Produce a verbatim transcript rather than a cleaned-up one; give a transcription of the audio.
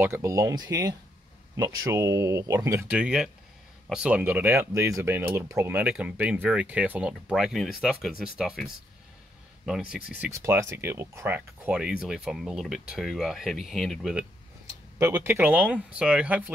Like it belongs here. Not sure what I'm gonna do yet. I still haven't got it out. These have been a little problematic. I'm being very careful not to break any of this stuff because this stuff is nineteen sixty-six plastic. It will crack quite easily if I'm a little bit too uh, heavy-handed with it. But we're kicking along, so hopefully